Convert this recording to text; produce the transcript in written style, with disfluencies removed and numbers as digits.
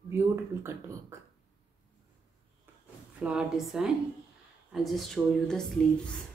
Beautiful cutwork, flower design. I'll just show you the sleeves.